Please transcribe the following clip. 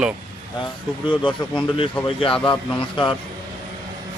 সুপ্রিয় দর্শক মণ্ডলী, সবাইকে আদাব, নমস্কার।